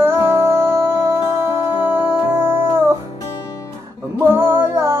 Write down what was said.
မိုးရွာ